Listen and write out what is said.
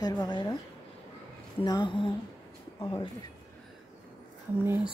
वगैरह ना हो। और हमने।